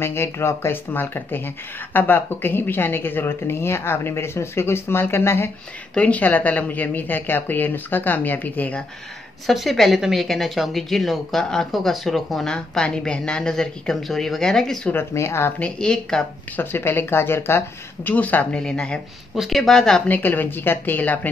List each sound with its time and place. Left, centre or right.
0.0 s a woman's voice: left
5.9 s speech: centre
9.5 s a woman's voice: centre
15.1 s a woman's voice: left
15.6 s a woman's voice: centre
16.5 s a woman's voice: left
18.1 s a woman's voice: left
19.3 s speech: centre
20.1 s speech: left